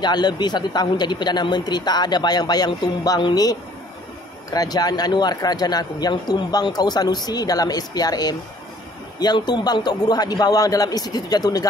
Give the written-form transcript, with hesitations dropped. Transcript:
Dah lebih satu tahun jadi Perdana Menteri, tak ada bayang-bayang tumbang ni. Kerajaan Anwar, Kerajaan Agung. Yang tumbang kau Sanusi dalam SPRM. Yang tumbang Tok Guru Hadi Bawang dalam Institut Jantung Negara.